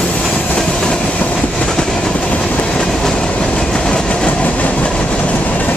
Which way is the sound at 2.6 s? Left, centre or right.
Centre.